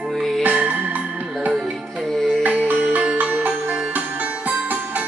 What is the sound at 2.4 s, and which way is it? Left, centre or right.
Music, right.